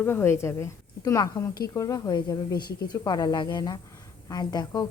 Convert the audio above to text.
হয়ে যাবে, একটু মাখামাখি করবা হয়ে যাবে, বেশি কিছু করা লাগে না। আর দেখো।